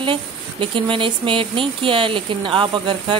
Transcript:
लेकिन मैंने इसमें ऐड नहीं किया है, लेकिन आप अगर कर।